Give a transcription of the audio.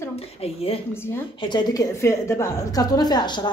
اييه مزيان، حيت هذيك في دابا الكرتونه فيها 10.